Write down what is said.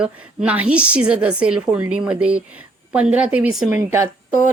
नाही शिजत असेल फोडणीमध्ये 15 ते 20 मिनटात तर.